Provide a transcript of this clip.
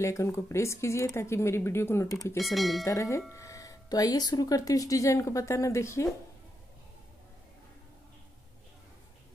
Icon को press कीजिए ताकि मेरी वीडियो को नोटिफिकेशन मिलता रहे। तो आइए शुरू करती हूँ इस डिजाइन को बताना। देखिए।